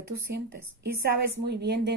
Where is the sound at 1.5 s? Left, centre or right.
Right.